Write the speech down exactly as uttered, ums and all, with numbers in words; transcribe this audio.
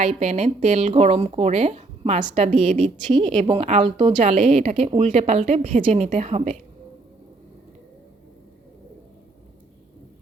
Fry প্যানে তেল গরম করে মাছটা দিয়ে দিচ্ছি এবং আলতো জালে এটাকে উল্টে পাল্টে ভেজে নিতে হবে।